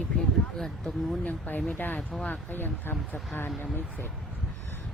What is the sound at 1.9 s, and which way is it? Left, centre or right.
Speech, centre.